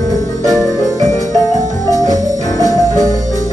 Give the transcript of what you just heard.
(no speech)